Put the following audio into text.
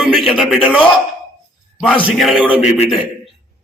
మీకు ఎంత బిడ్డలో మా సింగరేణి కూడా మీ బిడ్డే.